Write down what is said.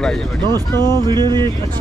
दोस्तों वीडियो भी अच्छी।